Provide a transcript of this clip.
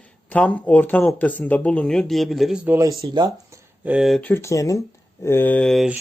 Tam orta noktasında bulunuyor diyebiliriz. Dolayısıyla Türkiye'nin